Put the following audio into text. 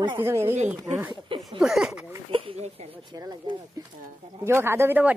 जो खा दो भी तो।